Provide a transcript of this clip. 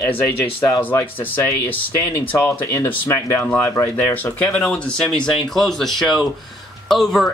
As AJ Styles likes to say, is standing tall at the end of SmackDown Live right there. So Kevin Owens and Sami Zayn close the show over.